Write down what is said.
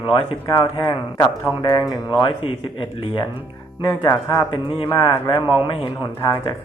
119 แท่ง กับทองแดง 141 เหรียญ เนื่องจากข้าเป็นหนี้มากและมองไม่เห็นหนทางจะ